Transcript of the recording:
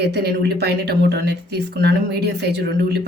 అయితే నేను ఉల్లిపాయని టమోటాని అయితే తీసుకున్నాను. మీడియం సైజు 2 ఉల్లిపాయ.